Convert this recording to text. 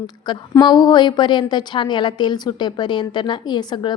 मऊ होईपर्यंत छान याला तेल सुटेपर्यंत ना हे सगळं.